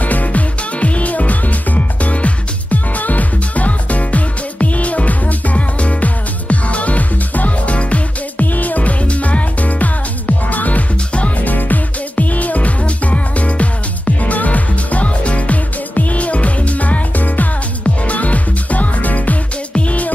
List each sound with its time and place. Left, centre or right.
0.0 s music: left